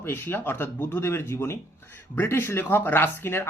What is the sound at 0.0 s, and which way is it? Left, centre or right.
Speech, left.